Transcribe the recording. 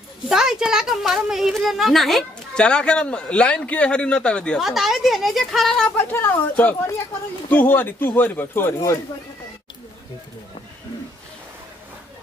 दाई चला के मारो में ई बेले ना। नहीं। चला के ना लाइन के हरी न तवे दिया। हां, ताए दिए ने जे खड़ा रह, बैठल रहो। चल। बढ़िया करो। तू हुआरी, तू हुआरी बैठ, हुआरी हुआरी।